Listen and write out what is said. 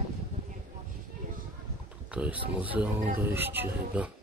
Tutaj jest muzeum, wejście chyba.